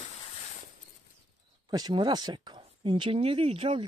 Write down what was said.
Questo è Murasso, ecco, ingegneria idraulica.